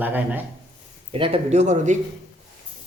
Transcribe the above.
লাগায় নাই। এটা একটা ভিডিও করো দিক।